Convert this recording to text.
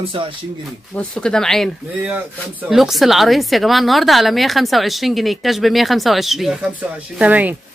125 جنيه. بصوا كده معانا 125 لوكس العريس يا جماعة النهارده على 125 جنيه، الكاش ب 125. 125. تمام.